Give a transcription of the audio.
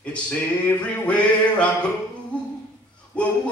It's everywhere I go. Whoa.